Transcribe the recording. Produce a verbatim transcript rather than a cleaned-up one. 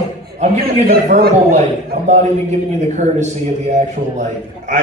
I'm giving you the verbal light. I'm not even giving you the courtesy of the actual light. I.